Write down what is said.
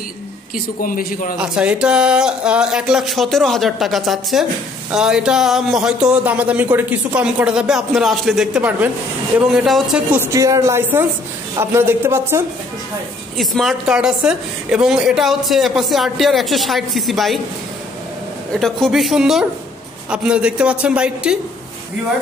কিছু কম বেশি করা যাবে। আচ্ছা, এটা 1,17,000 টাকা চাচ্ছে। এটা হয়তো দামাদামি করে কিছু কম করা যাবে, আপনারা আসলে দেখতে পারবেন। এবং এটা হচ্ছে কুষ্টিয়ার লাইসেন্স, আপনারা দেখতে পাচ্ছেন স্মার্ট কার্ড আছে। এবং এটা হচ্ছে অ্যাপাচি RTR 160 CC bike, এটা খুবই সুন্দর, আপনারা দেখতে পাচ্ছেন বাইকটি।